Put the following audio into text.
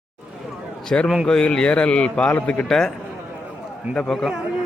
சேர்மங்கோயில் ஏரல் பாலத்துக்கிட்ட இந்த பக்கம்.